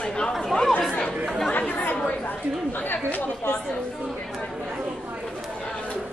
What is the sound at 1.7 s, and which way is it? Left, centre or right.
Speech, left.